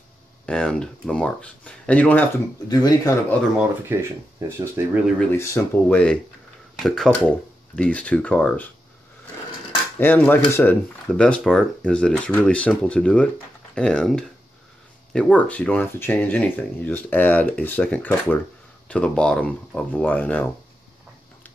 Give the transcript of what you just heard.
and the Marx. And you don't have to do any kind of other modification. It's just a really, really simple way to couple these two cars. And like I said, the best part is that it's really simple to do it, and it works. You don't have to change anything. You just add a second coupler to the bottom of the Lionel.